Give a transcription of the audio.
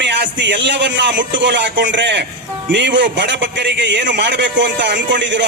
ಆಸ್ತಿ ಎಲ್ಲವನ್ನ ಮುಟ್ಟುಗೋಲು ಹಾಕೊಂಡ್ರೆ ನೀವು ಬಡಬಗ್ಗರಿಗೆ ಏನು ಮಾಡಬೇಕು ಅಂತ ಅನ್ಕೊಂಡಿದ್ದೀರೋ.